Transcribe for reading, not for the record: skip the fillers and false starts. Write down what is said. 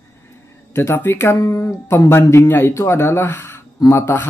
Tetapi kan pembandingnya itu adalah matahari.